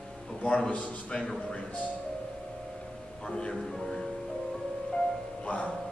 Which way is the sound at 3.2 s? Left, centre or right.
Left.